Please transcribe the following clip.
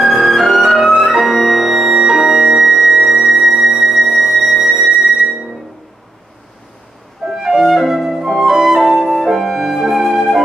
(no speech)